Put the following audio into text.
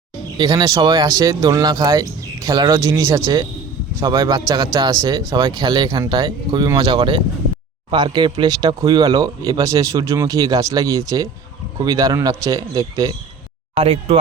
এখানে সবাই আসে, দোলনা খায়, খেলারও জিনিস আছে, সবাই বাচ্চা কাচ্চা আসে, সবাই খেলে এখানটায়, খুবই মজা করে। পার্কের প্লেসটা খুবই ভালো। এপাশে সূর্যমুখী গাছ লাগিয়েছে, খুবই দারুণ লাগছে দেখতে। আর একটু।